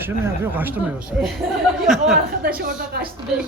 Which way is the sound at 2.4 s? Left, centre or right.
Right.